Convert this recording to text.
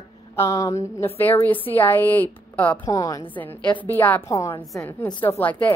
nefarious CIA pawns and FBI pawns and stuff like that.